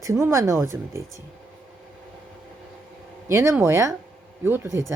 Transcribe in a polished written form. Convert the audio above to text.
등호만 넣어주면 되지. 얘는 뭐야? 요것도 되잖아.